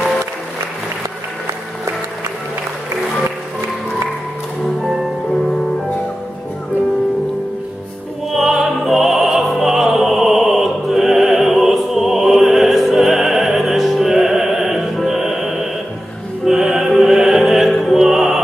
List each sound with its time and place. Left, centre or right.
8.3 s music: centre